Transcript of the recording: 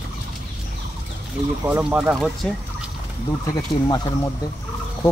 এই যে কলম বাঁধা হচ্ছে 2 থেকে 3 মাসের মধ্যে। খুব।